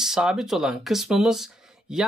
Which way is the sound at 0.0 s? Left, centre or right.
Centre.